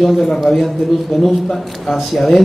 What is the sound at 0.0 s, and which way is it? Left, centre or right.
A man's voice, centre.